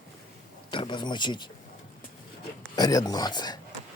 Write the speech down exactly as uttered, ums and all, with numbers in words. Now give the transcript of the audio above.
Треба змочити рядно це.